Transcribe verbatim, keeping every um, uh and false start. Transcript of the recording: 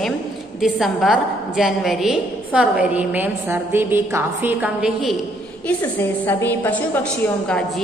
दिसंबर, जनवरी, फरवरी में सर्दी भी काफी कम रही। इससे सभी पशु पक्षियों का।